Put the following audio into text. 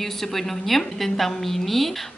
Sepenuhnya tentang mi ni.